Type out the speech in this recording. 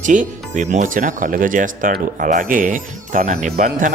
విమోచన కలుగజేస్తాడు. అలాగే తన నిబంధన.